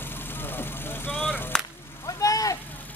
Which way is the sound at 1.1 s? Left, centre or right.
Centre.